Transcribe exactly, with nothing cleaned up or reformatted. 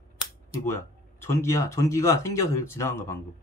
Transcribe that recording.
이게 뭐야? 전기야. 전기가 생겨서 지나간 거야, 방금.